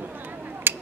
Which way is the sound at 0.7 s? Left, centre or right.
Right.